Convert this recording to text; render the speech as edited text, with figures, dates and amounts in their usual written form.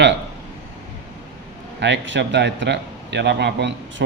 हा एक शब्द आहे त्र, याला पण आपण.